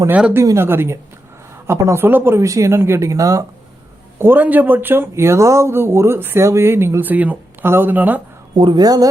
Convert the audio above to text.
நேரத்தையும் வீணாக்காதீங்க. அப்போ நான் சொல்ல போகிற விஷயம் என்னன்னு கேட்டிங்கன்னா, குறைஞ்சபட்சம் ஏதாவது ஒரு சேவையை நீங்கள் செய்யணும். அதாவது என்னென்னா, ஒரு வேலை.